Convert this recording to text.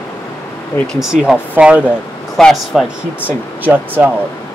There you can see how far that classified heatsink juts out.